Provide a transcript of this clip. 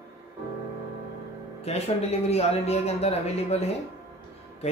Cash on delivery all India के अंदर available है।